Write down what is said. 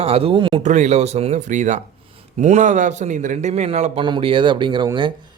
அதுவும் முற்றிலும் இலவசமுங்க, ஃப்ரீ தான். மூணாவது ஆப்ஷன், இந்த ரெண்டையுமே என்னால் பண்ண முடியாது அப்படிங்கிறவங்க.